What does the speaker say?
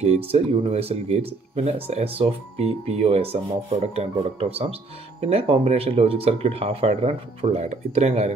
Gates, universal Gates, പിന്നെ S of P, POS, sum of product and product of sums, പിന്നെ combination logic circuit half adder and full adder. ഇത്രയും കാര്യങ്ങൾ.